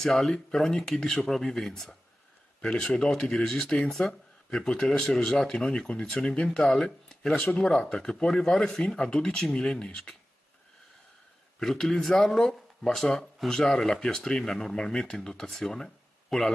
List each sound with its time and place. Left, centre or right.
0.0 s speech: centre
11.6 s speech: centre